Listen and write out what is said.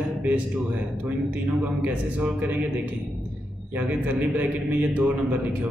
Base 2 है। तो इन तीनों को हम कैसे सॉल्व करेंगे, देखें ये आगे करली ब्रैकेट में ये दो नंबर लिखे।